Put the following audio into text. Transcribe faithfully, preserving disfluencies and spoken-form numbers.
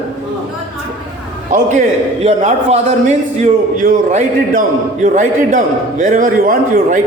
Okay, you are not father means you you write it down. You write it down wherever you want. You write.